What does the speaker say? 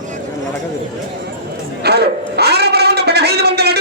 Hello, 6వ round 1500.